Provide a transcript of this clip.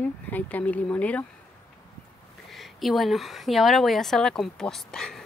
Ahí está mi limonero. Y bueno, y ahora voy a hacer la composta.